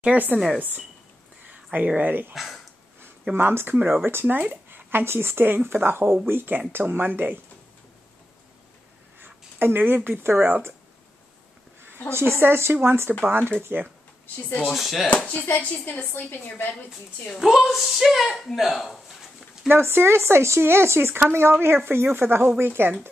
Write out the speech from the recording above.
Here's the news. Are you ready? Your mom's coming over tonight, and she's staying for the whole weekend till Monday. I knew you'd be thrilled. She says she wants to bond with you. She said Bullshit. She said she's going to sleep in your bed with you too. Bullshit! No. No, seriously, she is. She's coming over here for you for the whole weekend.